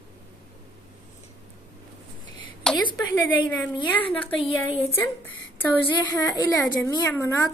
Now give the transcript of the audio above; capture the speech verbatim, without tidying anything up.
ليصبح لدينا مياه نقية يتم توزيعها إلى جميع مناطق.